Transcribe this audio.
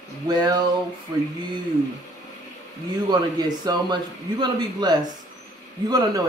Well for you. You're going to get so much. You're going to be blessed. You're going to know.